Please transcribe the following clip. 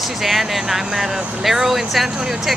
Suzanne, and I'm at a Valero in San Antonio, Texas.